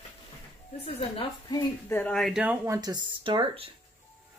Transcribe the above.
This is enough paint that I don't want to start.